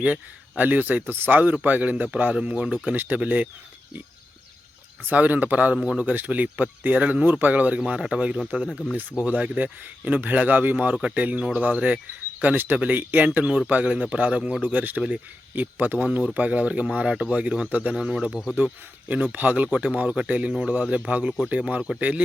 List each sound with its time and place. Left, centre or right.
0.0 s speech: right
2.9 s speech: right
5.0 s speech: right
5.7 s speech: centre
6.0 s speech: right
7.8 s speech: centre; by 16.0 s right
16.0 s speech: centre
18.3 s speech: centre
18.5 s speech: right
20.5 s speech: centre
21.1 s speech: right
21.8 s speech: centre